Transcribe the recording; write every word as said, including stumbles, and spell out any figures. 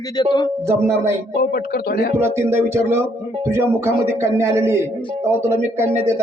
देतो. जमणार नाही. हो, पटकर थोड्या. मी तुला तीनदा विचारलं, तुझ्या मुखामध्ये कन्या आलेली आहे, तेव्हा तुला मी कन्या देत.